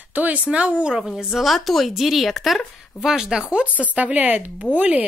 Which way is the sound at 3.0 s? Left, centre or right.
Centre.